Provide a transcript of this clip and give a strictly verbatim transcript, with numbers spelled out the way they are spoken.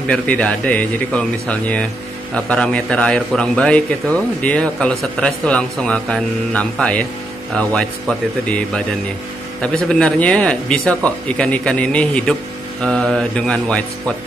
Hampir tidak ada ya. Jadi kalau misalnya uh, parameter air kurang baik itu, dia kalau stres tuh langsung akan nampak ya uh, white spot itu di badannya. Tapi sebenarnya bisa kok ikan-ikan ini hidup uh, dengan white spot.